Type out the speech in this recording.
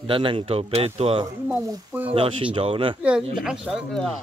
Dab neeg rau peb tuaj nyob sib ntsauv na.